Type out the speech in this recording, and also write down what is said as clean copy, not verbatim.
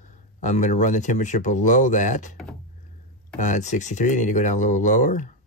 I'm going to run the temperature below that. At 63, I need to go down a little lower.